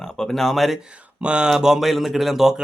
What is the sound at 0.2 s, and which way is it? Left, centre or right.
Speech, centre.